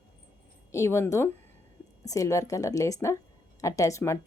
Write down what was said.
ಈ ಒಂದು silver colour ಲೇಸ್ನ attach ಮಾಡ್ತೀನಿ.